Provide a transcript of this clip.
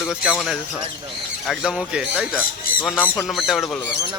কেমন আছে সব? একদম ওকে, তাই তো? তোমার নাম, ফোন নাম্বারটা এবার বলো দাও। আমার নাম।